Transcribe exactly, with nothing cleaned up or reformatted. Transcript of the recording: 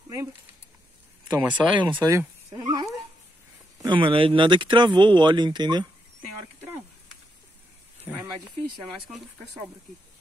Lembra? Então, mas saiu ou não saiu? Saiu nada. Não, mano, é nada que travou o óleo, entendeu? Tem hora que trava. Mas é mais difícil, é mais quando fica sobra aqui.